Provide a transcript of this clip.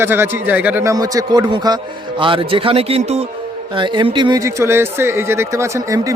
কাছাকাছি জায়গাটার নাম হচ্ছে কোটমুখা। আর যেখানে কিন্তু এমটি মিউজিক চলে এসেছে, এই যে দেখতে পাচ্ছেন এমটি।